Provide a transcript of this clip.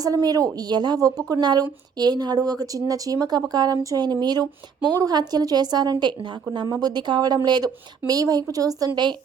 అసలు మీరు ఎలా ఒప్పుకున్నారు? ఏనాడు ఒక చిన్న చీమకు అపకారం చేయని మీరు 3 హత్యలు చేశారంటే నాకు నమ్మబుద్ధి కావడం లేదు. మీ వైపు చూస్తుంటే.